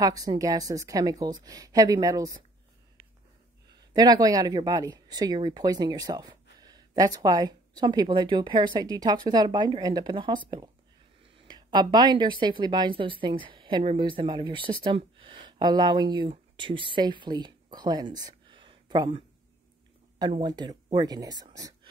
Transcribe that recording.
Toxin, gases, chemicals, heavy metals, they're not going out of your body, so you're repoisoning yourself. That's why some people that do a parasite detox without a binder end up in the hospital. A binder safely binds those things and removes them out of your system, allowing you to safely cleanse from unwanted organisms.